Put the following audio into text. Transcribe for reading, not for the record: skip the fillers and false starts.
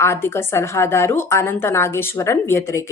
ఆర్థిక సలహాదారు అనంత నాగేశ్వరన్ వ్యతిరేకించారు.